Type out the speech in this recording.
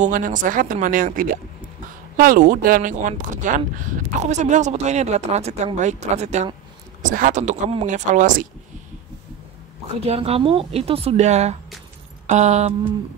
Hubungan yang sehat dan mana yang tidak. Lalu dalam lingkungan pekerjaan, aku bisa bilang sebetulnya ini adalah transit yang baik, transit yang sehat untuk kamu mengevaluasi. Pekerjaan kamu itu sudah